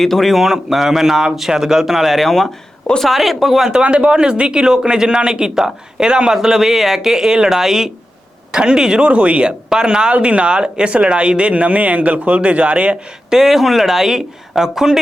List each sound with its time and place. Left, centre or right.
0.0 s speech: centre
2.2 s speech: centre
3.8 s speech: right
6.3 s speech: centre
8.5 s speech: right
9.0 s speech: right
13.3 s speech: centre